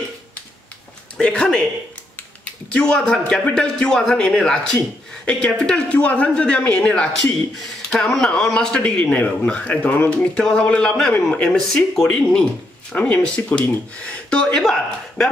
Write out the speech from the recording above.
এখানে কিউ আধান, capital Q আধান এনে রাখি, এই ক্যাপিটাল কিউ আধান যদি আমি এনে রাখি, হ্যাঁ আমার না, আমার মাস্টার ডিগ্রি নেই বাবু, না একদম আমার মিথ্যে কথা বলে লাভ নেই, আমি এমএসসি করিনি, আমি এমএসসি করিনি। তো এবার।